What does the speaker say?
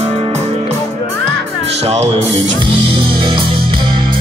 Ich schau in den Spiegel.